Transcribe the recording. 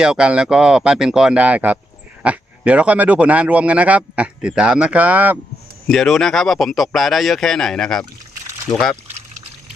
ยวกันแล้วก็ปั้นเป็นก้อนได้ครับอ่ะเดี๋ยวเราค่อยมาดูผลงานรวมกันนะครับอ่ะติดตามนะครับ เดี๋ยวดูนะครับว่าผมตกปลาได้เยอะแค่ไหนนะครับ ดูครับ